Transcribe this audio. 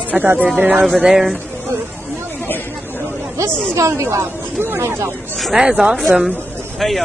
I thought they were doing it over there. This is gonna be loud. I can tell. That is awesome. Hey.